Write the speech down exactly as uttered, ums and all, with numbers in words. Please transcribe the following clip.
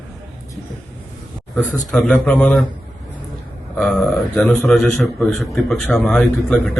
ठीक आहे. तसंच ठरल्याप्रमाणे अ, जनसुराज्य शक- शक्ती पक्ष हा महायुतीतला घटक.